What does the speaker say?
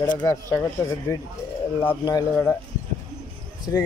এটা ব্যবসা করতেছে, দুই লাভ না হলে বেটা।